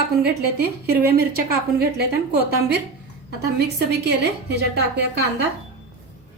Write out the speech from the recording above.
कापून घेतले ते हिरव्या मिरच्या कापून घेतल्यात आणि कोथिंबीर आता मिक्स बी केले. ह्याच्यात टाकूया कांदा.